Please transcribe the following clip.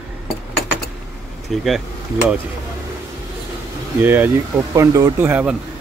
ठीक है, लो जी, ये है जी open door to haven.